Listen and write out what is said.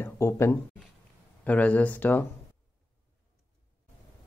Open, resistor.